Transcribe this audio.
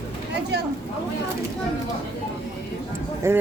Evet.